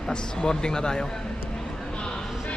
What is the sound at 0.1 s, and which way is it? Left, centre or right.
Speech, centre.